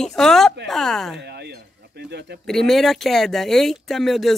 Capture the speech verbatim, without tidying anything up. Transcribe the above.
Opa! Aí, ó, aprendeu até pular. Primeira queda. Eita, meu Deus.